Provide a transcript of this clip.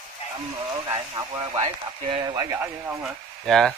Tâm ở đại học quải tập quải võ vậy không hả? Dạ.